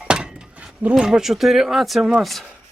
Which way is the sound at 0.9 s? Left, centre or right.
Centre.